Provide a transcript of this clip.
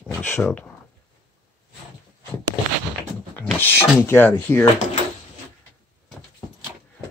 And so I'm going to sneak out of here.